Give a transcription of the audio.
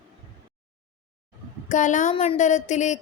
കലാമണ്ഡലത്തിലെ.